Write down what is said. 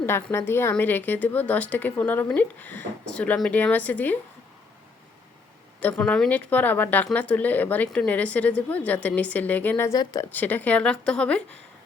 ঢাকনা দিয়ে আমি রেখে দেবো 10 থেকে 15 মিনিট, চুলা মিডিয়াম আছে দিয়ে। তো 15 মিনিট পর আবার ঢাকনা তুলে এবার একটু নেড়ে ছেড়ে দেবো, যাতে নিচে লেগে না যায়, সেটা খেয়াল রাখতে হবে।